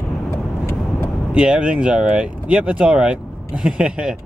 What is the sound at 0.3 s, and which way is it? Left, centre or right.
Vehicle, left.